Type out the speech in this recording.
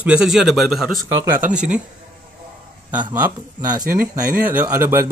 Biasa di sini ada baret-baret halus kalau kelihatan di sini. Nah, maaf. Nah, sini nih. Nah, ini ada baret.